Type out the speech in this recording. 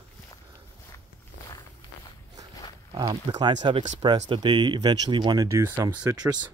The clients have expressed that they eventually want to do some citrus.